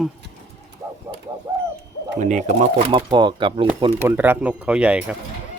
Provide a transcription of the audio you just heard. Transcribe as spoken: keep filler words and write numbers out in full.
วันนี้ก็มาพบมาพอกับลุงพลคนรักนกเขาใหญ่ครับ